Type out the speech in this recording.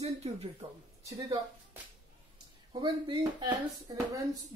To break up. ꯁꯤꯗꯩꯗ human being, ants, elements.